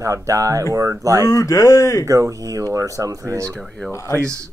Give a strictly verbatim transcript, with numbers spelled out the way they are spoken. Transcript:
Die or like New Day. Go heel or something. Please go heel. Please.